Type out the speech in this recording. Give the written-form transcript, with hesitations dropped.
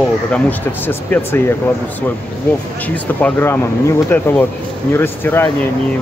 Потому что все специи я кладу в свой плов чисто по граммам. Не вот это вот, не растирание, не